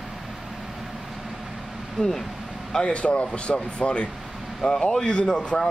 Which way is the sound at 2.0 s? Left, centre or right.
Centre.